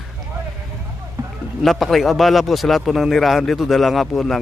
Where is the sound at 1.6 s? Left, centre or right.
Centre.